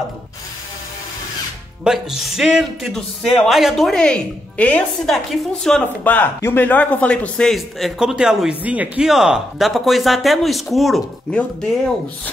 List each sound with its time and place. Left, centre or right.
1.9 s speech: centre
5.0 s speech: centre
6.0 s speech: left
7.5 s speech: centre
8.6 s speech: centre
9.0 s speech: centre
11.3 s speech: centre